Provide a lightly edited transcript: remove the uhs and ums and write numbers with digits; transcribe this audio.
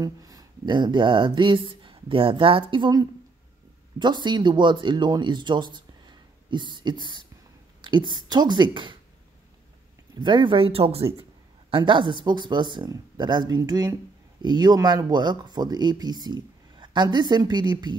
They are this, they are that. Even just seeing the words alone is just, it's toxic. Very, very toxic. And that's a spokesperson that has been doing a yeoman work for the APC. And this same PDP.